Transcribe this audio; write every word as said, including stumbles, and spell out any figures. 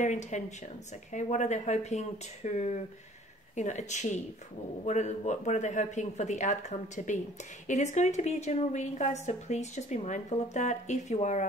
Their intentions, okay? What are they hoping to, you know, achieve? What are, what, what are they hoping for the outcome to be? It is going to be a general reading, guys, so please just be mindful of that. If you are